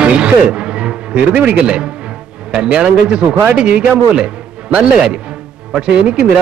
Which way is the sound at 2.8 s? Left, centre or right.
Right.